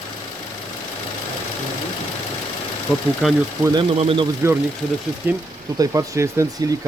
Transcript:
Po płukaniu z płynem, no mamy nowy zbiornik przede wszystkim. Tutaj patrzcie, jest ten silikat.